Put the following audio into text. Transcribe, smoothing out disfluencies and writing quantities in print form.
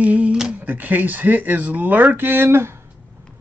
The case hit is lurking.